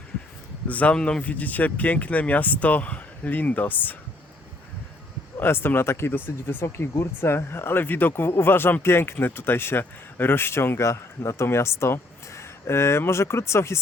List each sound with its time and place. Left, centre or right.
0.7 s speech: left
0.9 s speech: centre
1.2 s speech: left
5.4 s speech: left